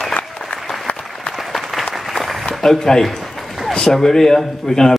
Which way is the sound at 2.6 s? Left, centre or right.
Centre.